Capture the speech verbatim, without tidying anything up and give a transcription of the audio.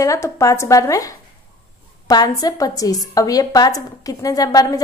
तो पांच बार में पाँच से पच्चीस। अब ये पांच कितने बार में।